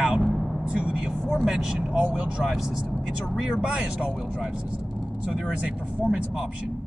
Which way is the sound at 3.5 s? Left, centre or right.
Centre.